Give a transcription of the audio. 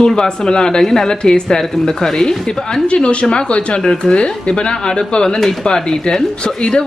தூள் வாசம் எல்லாம் அடங்கி நல்லா டேஸ்டா இருக்கும் இந்த கறி. இப்போ 5 நிமிஷமா கொதிச்சோண்டு இருக்குது. இப்போ நான் அடுப்பை வந்து நிப்பாட்டிட்டேன். ஸோ இதை